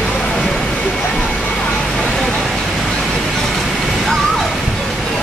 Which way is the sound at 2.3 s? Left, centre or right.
Centre.